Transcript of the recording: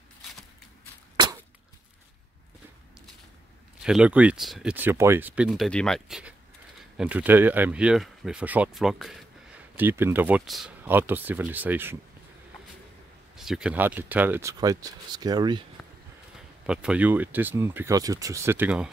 Hello Greets, it's your boy Spindaddy Mike, and today I'm here with a short vlog deep in the woods, out of civilization. As you can hardly tell, it's quite scary, but for you it isn't, because you're just sitting